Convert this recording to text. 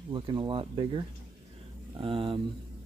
Looking a lot bigger.